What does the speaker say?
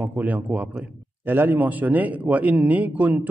Ankoler ankor apre. E la, li mansione, "Wa inni kuntu